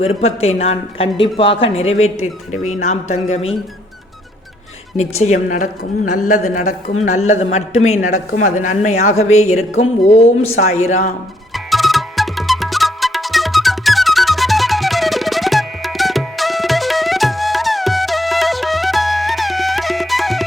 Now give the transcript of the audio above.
விருப்பத்தை நான் கண்டிப்பாக நிறைவேற்றி தருவேன். நாம் தங்கமே, நிச்சயம் நடக்கும், நல்லது நடக்கும், நல்லது மட்டுமே நடக்கும், அது நன்மையாகவே இருக்கும். ஓம் சாய்ராம்.